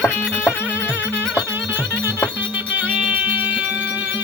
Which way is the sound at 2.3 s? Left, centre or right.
Right.